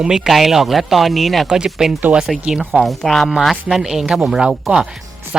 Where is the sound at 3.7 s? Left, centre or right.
Centre.